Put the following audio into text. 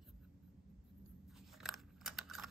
(no speech)